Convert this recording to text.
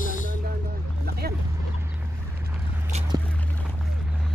Laki yan.